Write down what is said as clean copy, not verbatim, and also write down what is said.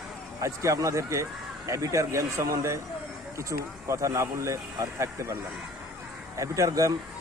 আজকে আপনাদেরকে অ্যাভিটার গেম সম্বন্ধে কিছু কথা না বললে আর থাকতে পারলাম না। অ্যাভিটার গেম।